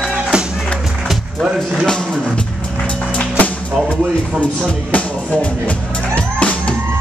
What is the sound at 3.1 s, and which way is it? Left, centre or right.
Music, left.